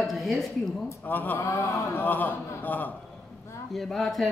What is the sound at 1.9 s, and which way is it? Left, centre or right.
A man's voice, left.